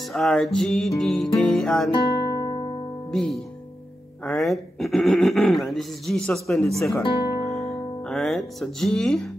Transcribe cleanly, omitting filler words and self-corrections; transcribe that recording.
Are G, D, A, and B. Alright, and this is G suspended second. Alright, so G,